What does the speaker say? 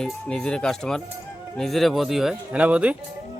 নিজের কাস্টমার, নিজের বৌদি হয়, হ্যাঁ না বৌদি?